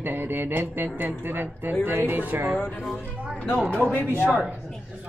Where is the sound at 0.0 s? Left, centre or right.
Right.